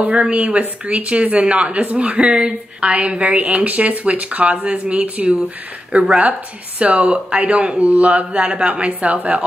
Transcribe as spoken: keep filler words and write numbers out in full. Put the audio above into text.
Over me with screeches and not just words. I am very anxious, which causes me to erupt. So I don't love that about myself at